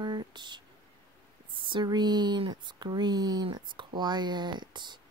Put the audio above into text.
It's serene, it's green, it's quiet.